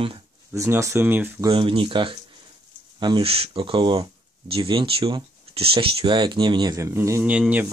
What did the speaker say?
Wzniosły mi w gołębnikach. Mam już około 9 czy 6 jajek, nie wiem. Nie.